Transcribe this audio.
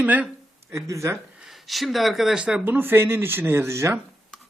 Mi? Güzel. Şimdi arkadaşlar bunu F'nin içine yazacağım.